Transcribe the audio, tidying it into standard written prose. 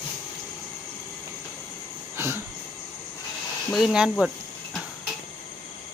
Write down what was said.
มื้ออื่นงานบวช